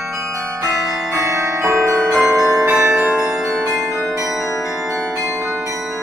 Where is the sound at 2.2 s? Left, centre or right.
Right.